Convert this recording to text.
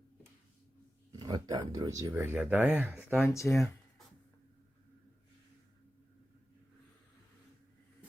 Отак, друзі, виглядає станція.